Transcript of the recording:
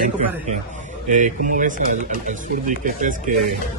¿Cómo ves al zurdo y qué crees que